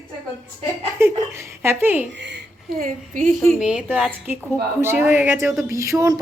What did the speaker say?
Happy? Happy. তো মেয়ে তো আজকে খুব খুশি হয়ে গেছে, ও তো ভীষণ।